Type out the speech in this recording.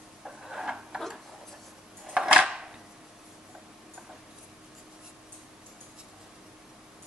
(no speech)